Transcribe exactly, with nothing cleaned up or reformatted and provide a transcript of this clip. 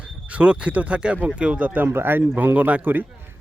সুরক্ষিত থাকে এবং কেউ যাতে আমরা আইন ভঙ্গ না করি।